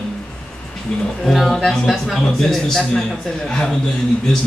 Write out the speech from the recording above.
You know, No, that's not I'm a considered. That's not businessman. considered. I haven't done any business.